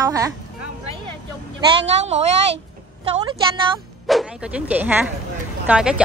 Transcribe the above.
Hả? Nè Ngân muội ơi, có uống nước chanh không? Đây cô chú anh chị ha. Coi cái chỗ.